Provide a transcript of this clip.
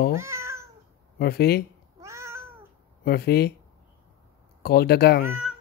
Murphy? Murphy? Call the gang.